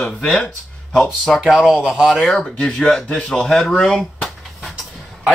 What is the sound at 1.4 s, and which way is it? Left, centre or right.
Speech, centre.